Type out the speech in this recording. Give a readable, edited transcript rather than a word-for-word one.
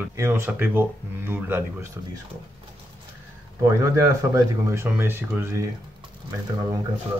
Io non sapevo nulla di questo disco. Poi in ordine alfabetico me li sono messi così, mentre non avevo un cazzo da